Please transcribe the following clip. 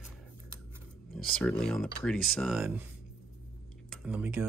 It's certainly on the pretty side. And let me go